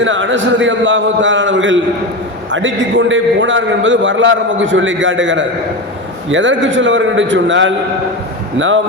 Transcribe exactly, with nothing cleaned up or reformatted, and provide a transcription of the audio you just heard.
அனஸ் ரலியல்லாஹு தஆலா அவர்கள் அடுக்கிக் கொண்டே போனார்கள் என்பது வரலாறு நமக்கு சொல்லி காட்டுகிறது. எதற்கு சொல்ல வருகிறது என்று சொன்னால், நாம்.